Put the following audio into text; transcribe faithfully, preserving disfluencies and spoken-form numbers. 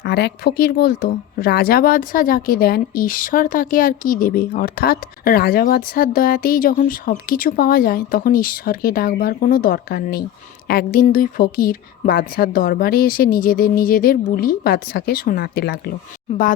আর এক ফকির বলতো, রাজা বাদশা যাকে দেন ঈশ্বর তাকে আর কি দেবে? অর্থাৎ রাজা বাদশার দয়াতেই যখন সব কিছু পাওয়া যায় তখন ঈশ্বরকে ডাকবার কোনো দরকার নেই। একদিন দুই ফকির বাদশার দরবারে এসে নিজেদের নিজেদের বুলি বাদশাকে শোনাতে লাগলো।